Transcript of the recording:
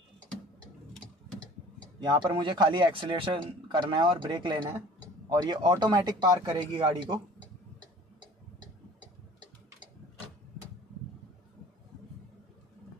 यहाँ पर मुझे खाली एक्सेलरेशन करना है और ब्रेक लेना है और ये ऑटोमेटिक पार्क करेगी गाड़ी को।